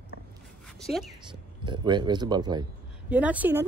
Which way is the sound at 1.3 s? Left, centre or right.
Centre.